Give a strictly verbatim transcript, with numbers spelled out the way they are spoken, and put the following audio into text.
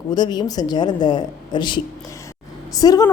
உதவியும் செஞ்சார் இந்த ரிஷி. சிறுவன்.